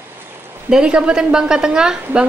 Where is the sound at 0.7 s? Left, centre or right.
Centre.